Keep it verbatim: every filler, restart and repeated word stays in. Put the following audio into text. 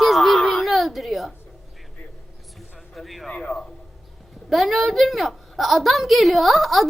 Herkes birbirini öldürüyor. Yusuf öldürüyor. Ben öldürmüyorum. Adam geliyor. Adam.